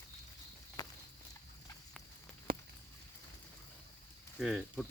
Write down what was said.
Okay, put